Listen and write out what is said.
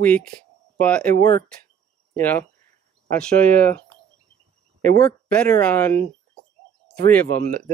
Weak, but it worked. You know, I'll show you. It worked better on three of them.